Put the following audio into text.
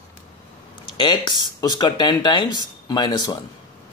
X उसका 10 times -1।